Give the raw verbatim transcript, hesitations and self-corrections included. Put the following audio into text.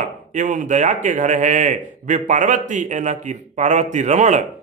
एवं दया के घर हैं। वे पार्वती एना की पार्वती रमण।